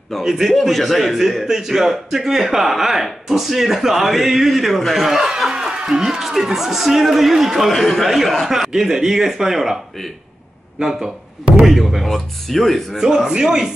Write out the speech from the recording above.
いや、絶対違う、絶対違う。1着目は、はい、ソシエダのアウェーユニでございます。生きててソシエダのユニ買うことないよ。現在リーガエスパニョーラ、なんと5位でございます。強いですね。そう、強いっ。